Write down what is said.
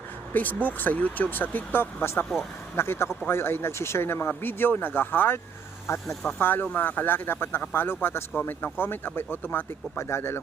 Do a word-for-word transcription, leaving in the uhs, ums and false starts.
Facebook, sa YouTube, sa TikTok. Basta po, nakita ko po kayo ay nagsishare ng mga video, nag-heart, at nagpa-follow mga kalaki. Dapat nakapollow pa, tas comment ng comment, abay automatic po padadalang.